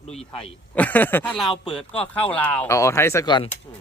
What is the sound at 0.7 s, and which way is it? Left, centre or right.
Speech, centre.